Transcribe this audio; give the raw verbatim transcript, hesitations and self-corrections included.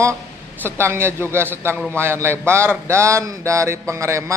Setangnya juga setang lumayan lebar, dan dari pengereman.